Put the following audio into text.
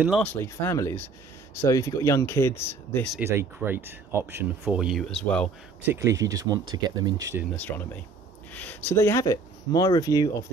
And lastly, families. So if you've got young kids, this is a great option for you as well, particularly if you just want to get them interested in astronomy. So there you have it, my review of